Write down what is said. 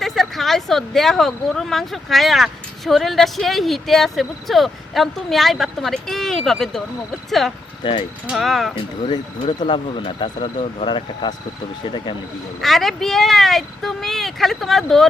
খাইছো দেহ গরুর মাংস খায়া শরীরটা সেই হিটে আছে, বুঝছো? এখন তুমি আইবা, তোমার এইভাবে ধরবো, বুঝছো? তাই? হ্যাঁ। ধরে ধরে তো লাভ হবে না, তাছাড়া তো ধরার একটা কাজ করতে হবে, সেটা কেমনে কি করবো? আরে বিয়ে, তুমি খালি তোমার।